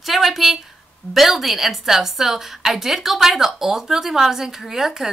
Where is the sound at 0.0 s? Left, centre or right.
Centre.